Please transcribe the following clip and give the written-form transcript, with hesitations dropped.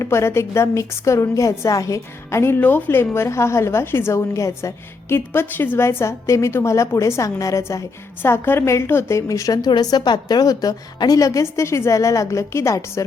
परत एकदा मिक्स करून घ्यायचा आहे आणि लो फ्लेमवर हा हलवा शिजवून घ्यायचा आहे. कितपत शिजवायचा ते मी तुम्हाला पुढे सांगणारच आहे. साखर मेल्ट होते, मिश्रण थोडंसं पातळ होतं आणि लगेच ते शिजायला लागलं की दाटसर.